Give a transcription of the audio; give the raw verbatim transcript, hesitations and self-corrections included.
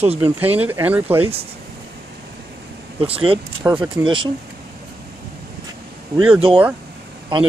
Has been painted and replaced. Looks good, perfect condition. Rear door on the